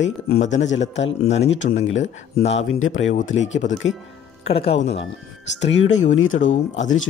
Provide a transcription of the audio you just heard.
മദനജലത്താൽ നനഞ്ഞിട്ടുണ്ടെങ്കിൽ നാവിന്റെ പ്രയോഗത്തിലേക്ക് പതുക്കെ കടക്കാവുന്നതാണ്. സ്ത്രീയുടെ യോനീതടവും അതിനു